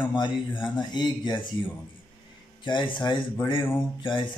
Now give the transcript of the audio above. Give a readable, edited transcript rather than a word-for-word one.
हमारी जो है ना एक जैसी होंगी, चाहे साइज़ बड़े हों चाहे।